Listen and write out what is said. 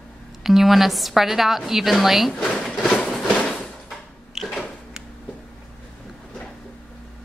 And you want to spread it out evenly.